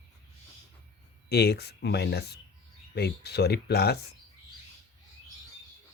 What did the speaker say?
X minus, এই sorry, plus.